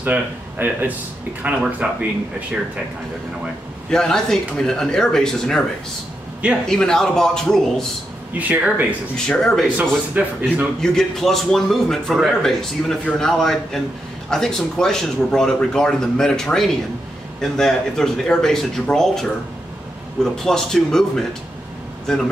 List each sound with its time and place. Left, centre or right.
0.0 s speech: right
3.9 s speech: centre
6.6 s speech: centre
8.3 s speech: centre
9.1 s speech: centre
10.2 s speech: centre
10.8 s a man's voice: centre
20.4 s speech: centre